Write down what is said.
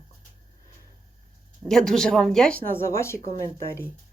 Я дуже вам вдячна за ваші коментарі.